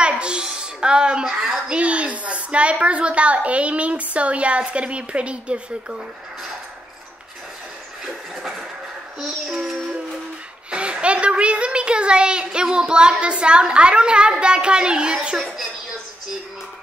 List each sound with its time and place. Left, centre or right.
0.1 s music: centre
1.7 s a woman's voice: right
8.0 s train: centre
9.2 s child singing: centre
10.7 s a woman's voice: right